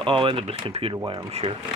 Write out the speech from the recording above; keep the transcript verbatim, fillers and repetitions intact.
I'll end up as computer wire, I'm sure.